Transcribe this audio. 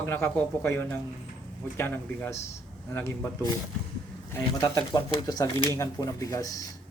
Pag nakakuha po kayo ng mutya ng bigas na naging bato, ay matatagpuan po ito sa gilingan po ng bigas.